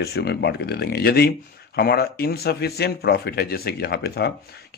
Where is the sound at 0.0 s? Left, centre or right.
Left.